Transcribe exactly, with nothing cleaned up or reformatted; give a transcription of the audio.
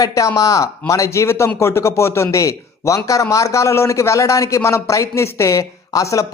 కట్టామా మన జీవితం కొట్టుకుపోతుంది. వంకర మార్గాలలోనికి వెళ్ళడానికి మనం ప్రయత్నిస్తే అసలు.